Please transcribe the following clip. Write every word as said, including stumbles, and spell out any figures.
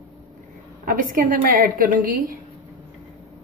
अब इसके अंदर मैं ऐड करूंगी।